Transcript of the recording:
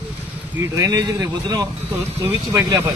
ఈ డ్రైనేజీకి రేపు పొద్దున తవ్వించి పైకి లేపాలి.